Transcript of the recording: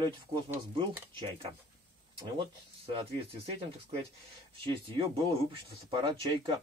В космос был «Чайка». И вот в соответствии с этим, так сказать, в честь ее был выпущен фотоаппарат «Чайка».